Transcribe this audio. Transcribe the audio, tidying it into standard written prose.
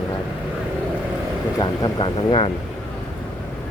ครับ ในการทำการทำงาน